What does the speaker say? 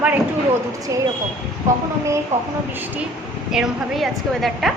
আবার একটু রোদ উঠছে, এইরকম কখনো মেঘ কখনো বৃষ্টি, এরমভাবেই আজকে ওয়েদারটা।